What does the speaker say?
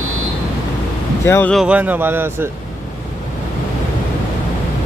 7点55分，864。